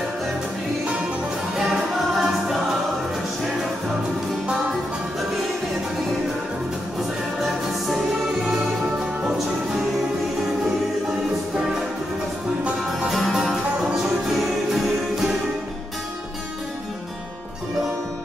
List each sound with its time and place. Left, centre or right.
1.6 s music: centre
7.4 s music: centre
9.2 s music: centre
12.8 s music: centre